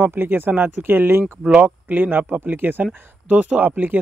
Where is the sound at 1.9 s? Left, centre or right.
Right.